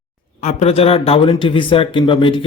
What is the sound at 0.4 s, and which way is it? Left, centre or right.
Speech, left.